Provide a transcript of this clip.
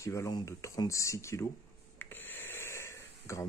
Équivalent de 36 kg.